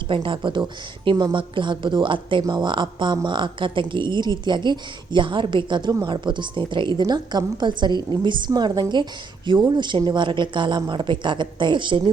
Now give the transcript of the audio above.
Husband ಆಗ್ಬೋದು, ನಿಮ್ಮ ಮಕ್ಕಳಾಗ್ಬೋದು, ಅತ್ತೆ ಮಾವ, ಅಪ್ಪ ಅಮ್ಮ, ಅಕ್ಕ ತಂಗಿ, ಈ ರೀತಿಯಾಗಿ ಯಾರು ಬೇಕಾದರೂ ಮಾಡ್ಬೋದು ಸ್ನೇಹಿತರೆ. ಇದನ್ನು ಕಂಪಲ್ಸರಿ ಮಿಸ್ ಮಾಡ್ದಂಗೆ 7 ಶನಿವಾರಗಳ ಕಾಲ ಮಾಡಬೇಕಾಗತ್ತೆ.